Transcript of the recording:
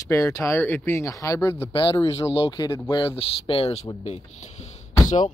Spare tire. It being a hybrid, the batteries are located where the spares would be. So